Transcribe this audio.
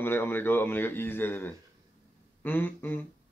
I'm gonna go easier than it. Mm mm.